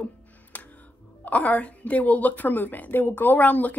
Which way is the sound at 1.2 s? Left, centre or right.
Left.